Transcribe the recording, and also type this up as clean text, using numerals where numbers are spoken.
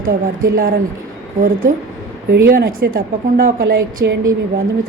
వర్ధిల్లారని కోరుతూ, వీడియో నచ్చితే తప్పకుండా ఒక లైక్ చేయండి. మీ బంధుమిత్రులు.